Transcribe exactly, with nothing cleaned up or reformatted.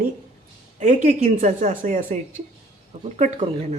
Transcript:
आणि एक एक इंचाचं असं या साईडचे आपण कट करून घेणार.